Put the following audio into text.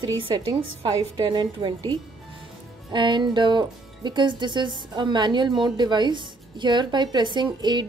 Three settings, 5, 10 and 20. And because this is a manual mode device, here by pressing A,